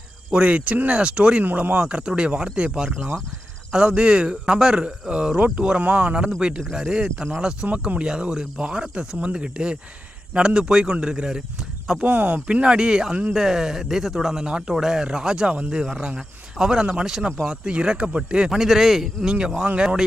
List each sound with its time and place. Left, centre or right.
0.3 s speech: right
1.6 s speech: right
1.9 s speech: right
5.8 s speech: right
6.7 s speech: centre
12.0 s speech: right
12.5 s speech: centre
17.5 s speech: right
18.6 s speech: centre
19.3 s speech: centre